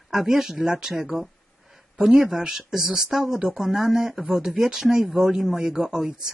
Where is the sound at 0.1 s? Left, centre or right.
Centre.